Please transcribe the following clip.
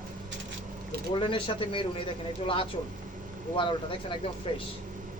তো গোল্ডেনের সাথে মেরুন, এই দেখেন, এটা হলো আঁচল, ওভারঅলটা দেখছেন একদম ফ্রেশ।